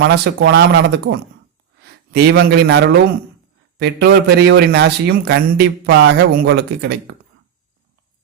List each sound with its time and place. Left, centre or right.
0.0 s a man's voice: right